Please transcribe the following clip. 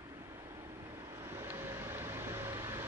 (no speech)